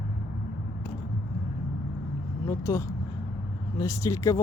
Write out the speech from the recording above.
Ну то не стільки.